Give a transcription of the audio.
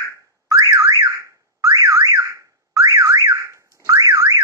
(no speech)